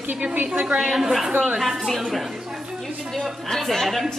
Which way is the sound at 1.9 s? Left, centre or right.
Centre.